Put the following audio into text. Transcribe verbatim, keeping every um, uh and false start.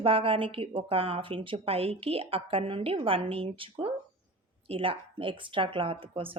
భాగానికి ఒక half inch పైకి, అక్కడ నుండి వన్ ఇంచుకు ఇలా ఎక్స్ట్రా క్లాత్ కోసం.